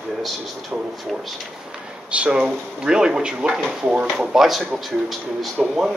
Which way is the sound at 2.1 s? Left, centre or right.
Right.